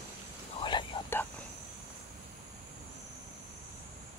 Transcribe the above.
Nawala yata.